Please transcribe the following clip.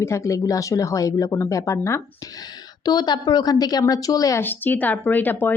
থাকলে এগুলো আসলে হয়, এগুলো কোনো ব্যাপার না। তো তারপর ওখান থেকে আমরা চলে আসছি। তারপরে এটা পরে।